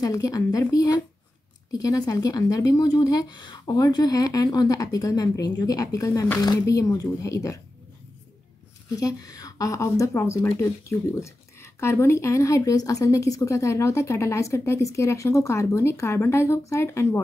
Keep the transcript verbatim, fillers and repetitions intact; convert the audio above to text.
Cell के अंदर भी है, ठीक है ना, सेल के अंदर भी मौजूद है, और जो है and on the apical membrane, जो कि एपिकल मेम्ब्रेन में भी ये मौजूद है इधर, ठीक है, of the proximal tubules। Carbonic anhydrase असल में किसको क्या कर रहा होता है, कैटालाइज करता है किसके रिएक्शन को, carbonic carbon dioxide and.